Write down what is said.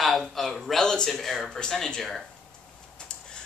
Have a relative error, percentage error.